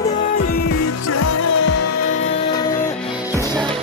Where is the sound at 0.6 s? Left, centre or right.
Left.